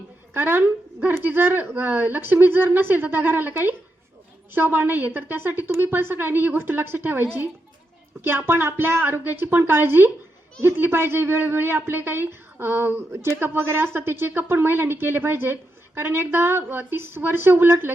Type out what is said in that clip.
कारण घरची जर लक्ष्मी जर नसेल तर त्या घराला काही शोभा नाही आहे. तर त्यासाठी तुम्ही पण सगळ्यांनी ही गोष्ट लक्षात ठेवायची की आपण आपल्या आरोग्याची पण काळजी घेतली पाहिजे. वेळोवेळी आपले काही चेकअप वगैरे असतात, ते चेकअप पण महिलांनी केले पाहिजेत. कारण एकदा 30 वर्ष उलटलं.